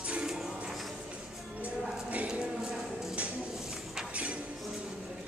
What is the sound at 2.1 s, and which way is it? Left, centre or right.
Clip-clop, right.